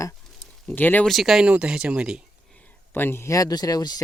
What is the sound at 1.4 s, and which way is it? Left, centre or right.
Speech, centre.